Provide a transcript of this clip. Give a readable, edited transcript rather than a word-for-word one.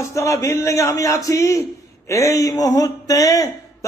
10তলা building এ আমি আছি এই মুহূর্তে।